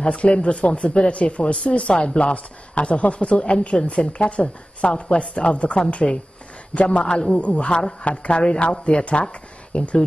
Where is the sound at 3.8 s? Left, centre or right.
Left.